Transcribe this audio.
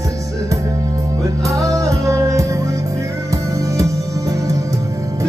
When I'm with you.